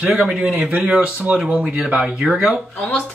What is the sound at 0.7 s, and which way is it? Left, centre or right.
Speech, centre.